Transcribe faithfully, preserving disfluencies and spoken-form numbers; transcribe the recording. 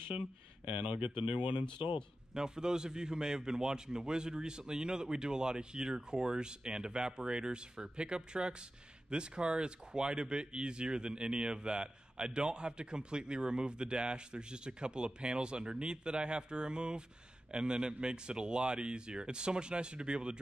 And I'll get the new one installed. Now, for those of you who may have been watching The Wizard recently, you know that we do a lot of heater cores and evaporators for pickup trucks. This car is quite a bit easier than any of that. I don't have to completely remove the dash. There's just a couple of panels underneath that I have to remove, and then it makes it a lot easier. It's so much nicer to be able to